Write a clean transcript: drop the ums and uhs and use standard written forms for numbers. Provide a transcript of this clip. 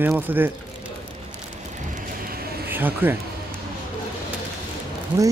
み合わせで100円。これ。